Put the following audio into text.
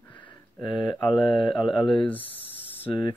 Ale z